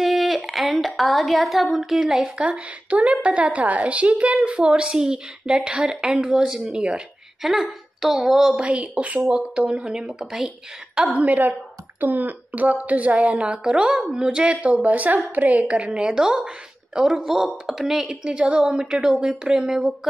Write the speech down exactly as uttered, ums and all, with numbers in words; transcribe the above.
And आ गया था अब उनकी लाइफ का, तो उन्हें पता था, she can foresee that her end was near, है ना। तो वो भाई उस वक्त तो उन्होंने कहा भाई अब मेरा तुम वक्त ज़ाया ना करो, मुझे तो बस अब प्रे करने दो। और वो अपने इतनी ज़्यादा वॉमिटेड हो गई प्रे में, वो।